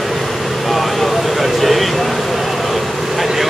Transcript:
有这个捷运。